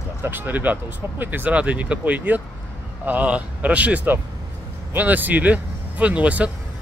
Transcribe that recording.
Так что, ребята, успокойтесь, зрады никакой нет. Рашистов выносили, выносят.